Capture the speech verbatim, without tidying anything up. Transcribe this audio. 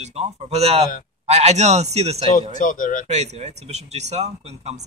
Just going for it. But uh, Yeah. I, I didn't see this idea, right? So, so direct. Crazy, right? So bishop g seven, queen comes.